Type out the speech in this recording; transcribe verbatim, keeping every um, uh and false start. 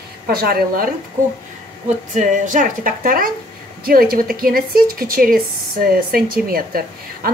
Пожарила рыбку. Вот жарьте так тарань, делайте вот такие насечки через сантиметр.